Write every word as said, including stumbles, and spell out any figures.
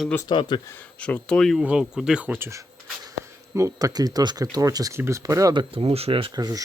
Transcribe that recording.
Достати, що в той угол, куди хочеш. Ну, такий трошки творчий безпорядок, тому що я ж кажу, що.